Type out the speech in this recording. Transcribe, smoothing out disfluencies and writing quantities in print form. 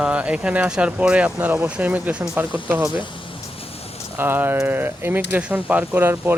এখানে আসার পরে আপনার অবশ্যই ইমিগ্রেশন পার করতে হবে। আর ইমিগ্রেশন পার করার পরে।